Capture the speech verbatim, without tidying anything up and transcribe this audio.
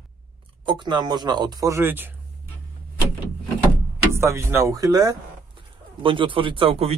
Okna można otworzyć, stawić na uchyle, bądź otworzyć całkowicie.